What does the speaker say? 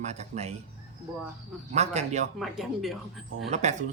มาจากไหน บ่ มักอย่างเดียว มักอย่างเดียว โอ้แล้ว